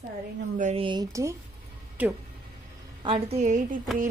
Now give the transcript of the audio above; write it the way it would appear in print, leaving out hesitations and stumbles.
Saree number 82. அடுத்து 83.